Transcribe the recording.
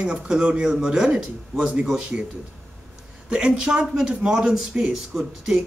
Of colonial modernity was negotiated. The enchantment of modern space could take